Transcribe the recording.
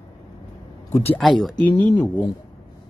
Kuti aiwa, inini hongu.